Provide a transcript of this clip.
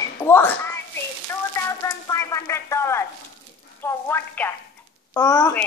What? I paid $2,500 for vodka. Oh.